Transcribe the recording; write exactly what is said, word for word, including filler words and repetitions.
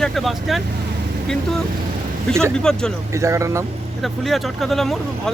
একটা bus stand কিন্তু ভীষণ বিপজ্জনক। এই জায়গাটার নাম? এটা ফুলিয়া চটকাতলা মোড়।